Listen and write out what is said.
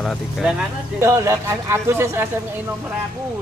Salatiga. Lah ngono yo lah Agus wis SMS nomor aku.